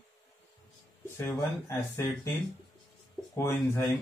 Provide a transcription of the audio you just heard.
7 acetyl coenzyme.